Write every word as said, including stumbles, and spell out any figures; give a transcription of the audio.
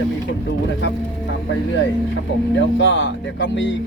จะมีคนดูนะครับตามไปเรื่อยครับผมเดี๋ยวก็เดี๋ยวก็มี